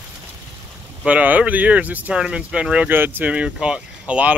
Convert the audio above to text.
But over the years, this tournament's been real good to me. We caught a lot of